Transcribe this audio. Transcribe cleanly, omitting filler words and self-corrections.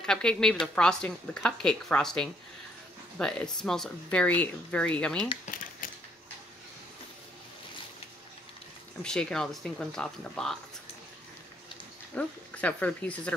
Cupcake, maybe the frosting, the cupcake frosting, but it smells very, very yummy. I'm shaking all the stink ones off in the box. Oop, except for the pieces that are